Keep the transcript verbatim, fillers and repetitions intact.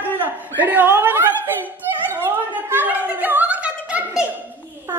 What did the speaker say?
എടി, ഓവൻ കത്തി, ഓവൻ കത്തി. ഓവൻ കത്തി, കത്തി.